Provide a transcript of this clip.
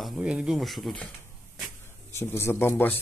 Ну, я не думаю, что тут чем-то забомбасить.